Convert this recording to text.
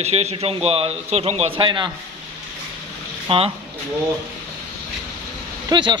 学习中国做中国菜呢？啊？我。这叫。